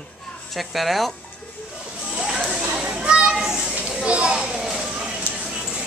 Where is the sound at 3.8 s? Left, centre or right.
Right.